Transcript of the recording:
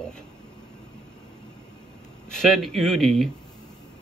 Sid Eudy.